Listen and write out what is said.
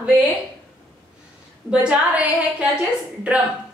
वे बजा रहे हैं क्या चीज? ड्रम।